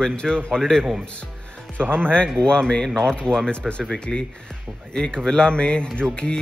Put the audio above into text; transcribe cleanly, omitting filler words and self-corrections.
Venture holiday homes. सो हम हैं गोवा में, नॉर्थ गोवा में स्पेसिफिकली एक विला में जो कि